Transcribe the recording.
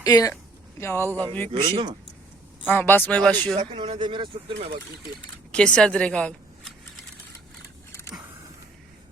Ya vallahi büyük bir şey. Göründü mü? Ha, basmaya başlıyor. Sakın ona demire sürttürme bak ipi. Keser direkt abi.